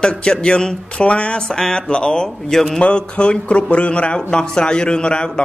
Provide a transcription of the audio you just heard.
ទឹកចិត្តយើងថ្លាស្អាតល្អ យើងមើលឃើញគ្រប់រឿងរ៉ាវ ដោះស្រាយរឿងរ៉ាវ។